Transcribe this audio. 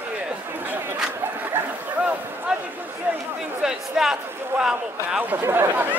Well, as you can see, things are starting to warm up now.